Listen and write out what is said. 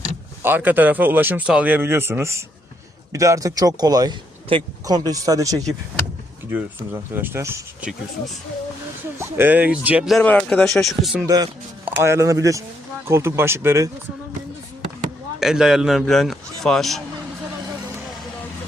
Arka tarafa ulaşım sağlayabiliyorsunuz. Bir de artık çok kolay. Tek komple sadece çekip gidiyorsunuz arkadaşlar. Çekiyorsunuz. Cepler var arkadaşlar şu kısımda, ayarlanabilir koltuk başlıkları. Elle ayarlanabilen far.